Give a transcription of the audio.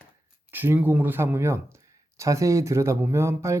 주인공으로 삼으면 자세히 들여다보면